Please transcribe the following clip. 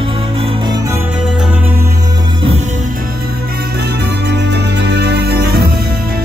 (no speech)